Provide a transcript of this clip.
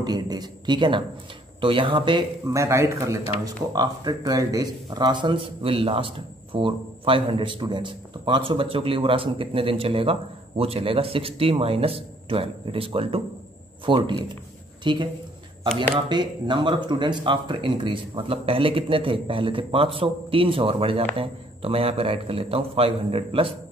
48 days, ठीक है ना। तो यहाँ पे मैं राइट कर लेता हूँ इसको, after 12 days ration will last for 500 students। तो 500 बच्चों के लिए वो राशन कितने दिन चलेगा, वो चलेगा 60 minus 12, it is equal to 48, ठीक है। अब यहाँ पे number of students after increase, मतलब पहले कितने थे, पहले थे 500, 300 और बढ़ जाते हैं, तो मैं यहाँ पे राइट कर लेता हूँ 500 प्लस।